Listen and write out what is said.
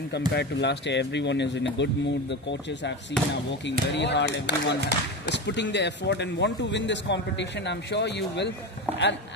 Compared to last year, everyone is in a good mood. The coaches I've seen are working very hard. Everyone is putting the effort and want to win this competition. I'm sure you will. And